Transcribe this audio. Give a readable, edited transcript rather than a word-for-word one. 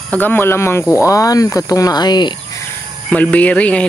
Agam lamang kuan katong na ay mulberry nga.